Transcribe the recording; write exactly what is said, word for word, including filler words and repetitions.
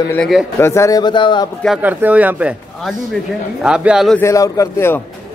मिलेंगे। तो सर ये बताओ आप क्या करते हो यहाँ पे? आलू बेचेंगे। आप भी आलू सेल आउट करते हो?